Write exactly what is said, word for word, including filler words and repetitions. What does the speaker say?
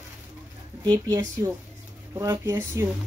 Deux pièces o, trois pièces o.